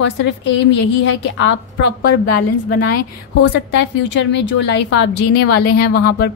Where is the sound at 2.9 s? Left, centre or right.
Left.